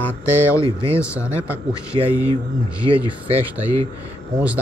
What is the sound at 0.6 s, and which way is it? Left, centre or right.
Speech, right.